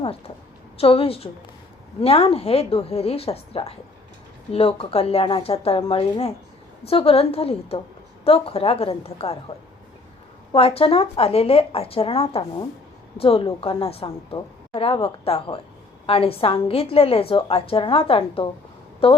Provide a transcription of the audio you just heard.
अर्थ 24 जून. ज्ञान हे दुहेरी शस्त्र आहे. लोककल्याणाच्या तळमळीने जो ग्रंथ लिहितो तो खरा ग्रंथकार होय. वाचनात आलेले आचरणात आणून जो लोकांना सांगतो खरा वक्ता होय आणि सांगितलेले जो आचरणात आणतो तो.